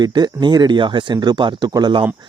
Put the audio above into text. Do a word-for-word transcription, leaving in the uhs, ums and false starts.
நேரடியாக சென்று பார்த்து கொள்ளலாம்.